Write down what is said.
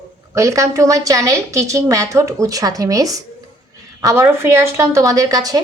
Welcome to my channel Teaching Method with Sathi Miss. আবারও ফিরে আসলাম তোমাদের কাছে।